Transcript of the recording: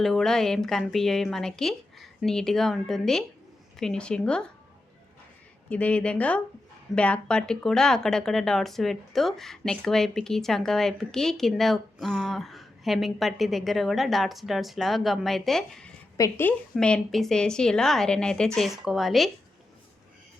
కూడా ఏం కనిపించవు మనకి, నీట్గా ఉంటుంది ఫినిషింగ్. ఇదే విధంగా బ్యాక్ పార్ట్కి కూడా అక్కడక్కడ డాట్స్ పెడుతూ నెక్ వైపుకి, చంక వైపుకి, కింద హెమ్మింగ్ పట్టి దగ్గర కూడా డాట్స్ డాట్స్ లాగా గమ్ అయితే పెట్టి మెయిన్ పీస్ వేసి ఇలా ఐరన్ అయితే చేసుకోవాలి.